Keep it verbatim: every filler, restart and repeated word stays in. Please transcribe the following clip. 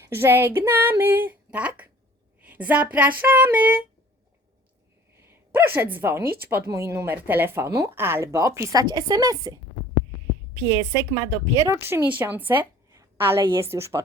Żegnamy, tak? Zapraszamy! Proszę dzwonić pod mój numer telefonu albo pisać S M S-y. Piesek ma dopiero trzy miesiące, ale jest już po